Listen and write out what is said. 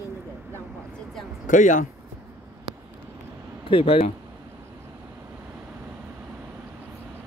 那个浪花就这样子。可以啊，可以拍。